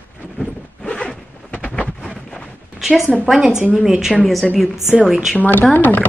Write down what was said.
Честно, понятия не имею, чем я забью целый чемодан огромный.